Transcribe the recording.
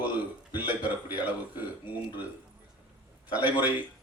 பிள்ளை பெறக்கூடிய அளவுக்கு 3 தலைமுறை.